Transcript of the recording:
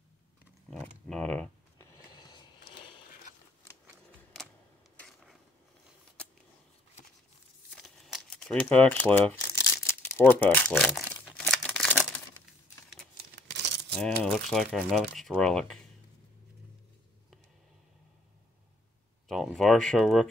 No, not a. 3 packs left. 4 packs left. And it looks like our next relic. Dalton Varsho rookie.